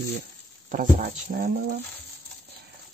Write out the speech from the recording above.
И прозрачное мыло.